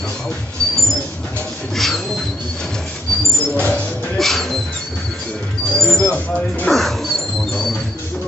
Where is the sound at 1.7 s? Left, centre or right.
Centre.